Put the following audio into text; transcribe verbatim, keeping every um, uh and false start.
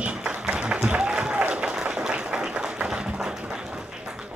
Thank you.